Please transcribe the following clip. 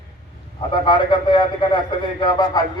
आता कार्यकर्ता या ठिकाणी असले की बाबा खाजगी.